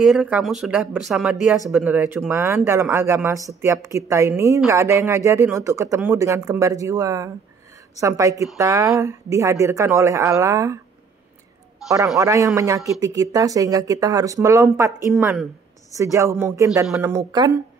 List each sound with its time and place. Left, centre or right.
0.0 s a woman's voice: centre
11.8 s a man's voice: centre
12.2 s a woman's voice: centre